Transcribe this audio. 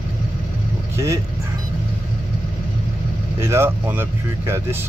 Ok. Et là, on n'a plus qu'à descendre.